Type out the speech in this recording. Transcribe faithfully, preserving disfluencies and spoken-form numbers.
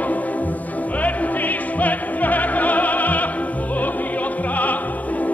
E vi spegnete, oh mio bravo.